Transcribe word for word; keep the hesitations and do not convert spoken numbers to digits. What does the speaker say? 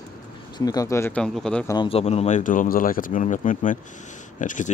Şimdi aktaracaklarımız bu kadar. Kanalımıza abone olmayı, videolarımıza like atıp yorum yapmayı unutmayın. Herkese.